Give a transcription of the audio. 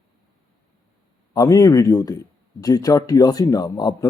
আমি এই ভিডিওতে যে চারটি রাশির নাম আপনাদের